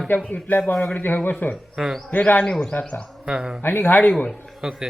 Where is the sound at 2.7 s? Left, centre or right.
Left.